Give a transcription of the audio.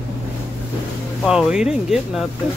Oh, he didn't get nothing.